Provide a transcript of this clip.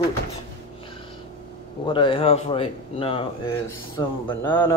What I have right now is some banana.